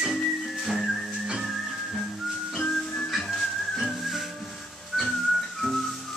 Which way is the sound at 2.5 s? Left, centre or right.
Centre.